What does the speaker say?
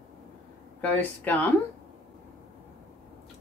Ghost Gum.